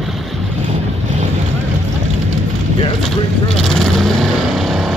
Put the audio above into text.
Yeah, that's a great turnout.